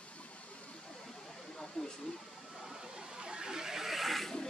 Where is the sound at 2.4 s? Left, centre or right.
Centre.